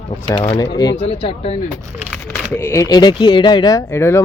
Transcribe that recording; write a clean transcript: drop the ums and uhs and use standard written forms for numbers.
আচ্ছা, মানে চারটাই নেন। এটা কি, এটা এটা এটা হলো।